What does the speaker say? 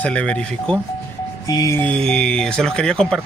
Se le verificó y se los quería compartir.